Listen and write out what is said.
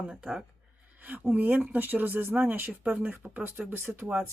Tak? Umiejętność rozeznania się w pewnych po prostu jakby sytuacjach.